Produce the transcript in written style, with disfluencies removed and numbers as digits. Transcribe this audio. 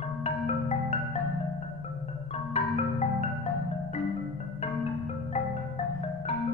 (no speech)